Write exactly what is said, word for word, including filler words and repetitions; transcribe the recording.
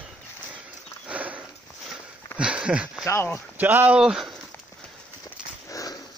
Ciao! Ciao!